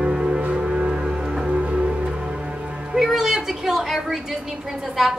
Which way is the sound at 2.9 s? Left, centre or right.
Centre.